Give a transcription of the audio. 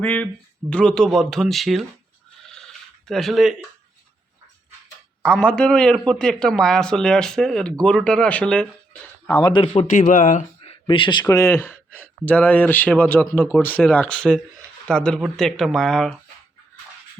খুবই দ্রুত বর্ধনশীল। তো আসলে আমাদেরও এর প্রতি একটা মায়া চলে আসছে, এর গরুটারও আসলে আমাদের প্রতি বা বিশেষ করে যারা এর সেবা যত্ন করছে, রাখছে, তাদের প্রতি একটা মায়া।